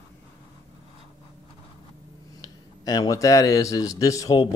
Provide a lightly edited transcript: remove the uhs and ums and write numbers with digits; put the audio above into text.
And what that is, is this whole